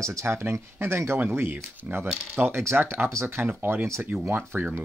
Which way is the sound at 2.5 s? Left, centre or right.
Right.